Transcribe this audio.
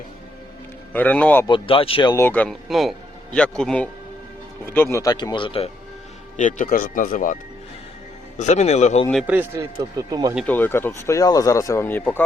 Renault або Dacia Logan. Ну, як кому вдобно, так і можете, як то кажуть, називати. Замінили головний пристрій, тобто ту магнітолу, яка тут стояла, зараз я вам її покажу.